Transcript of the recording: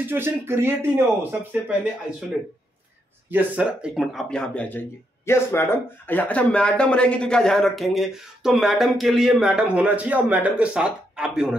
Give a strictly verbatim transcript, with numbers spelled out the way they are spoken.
Situation create ही ना हो। सबसे पहले isolate. Yes sir, एक मिनट आप यहां पे आ जाइए। यस मैडम, अच्छा मैडम रहेंगी तो क्या ध्यान रखेंगे, तो मैडम के लिए मैडम होना चाहिए और मैडम के साथ आप भी होना।